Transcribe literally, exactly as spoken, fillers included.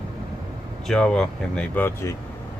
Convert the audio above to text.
Działa jak najbardziej.